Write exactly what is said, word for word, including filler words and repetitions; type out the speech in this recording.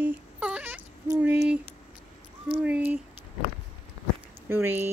Rudy, Rudy, Rudy.